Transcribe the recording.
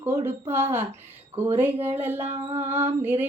கொடுப்பார், குறைகளெல்லாம் நிறை.